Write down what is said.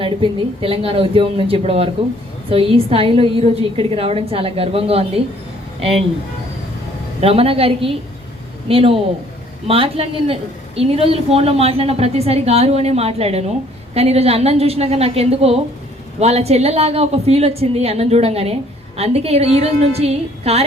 నడిపింది తెలంగాణ ఉద్యమం నుంచి ఇప్పటి వరకు. సో ఈ స్థాయిలో ఈరోజు ఇక్కడికి రావడం చాలా గర్వంగా ఉంది. అండ్ రమణ గారికి నేను మాట్లాడిన ఇన్ని రోజులు ఫోన్లో మాట్లాడిన ప్రతిసారి గారు అనే మాట్లాడాను. కానీ ఈరోజు అన్నం చూసినాక నాకెందుకో వాళ్ళ చెల్లెలాగా ఒక ఫీల్ వచ్చింది అన్నం చూడంగానే. అందుకే ఈ రోజు నుంచి.